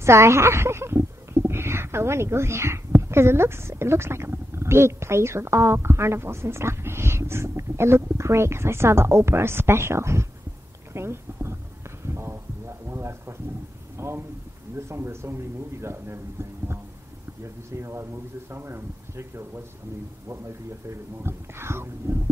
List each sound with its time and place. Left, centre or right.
0.0 s speech: right
10.9 s a sound: right
14.8 s speech: right
21.2 s speech: right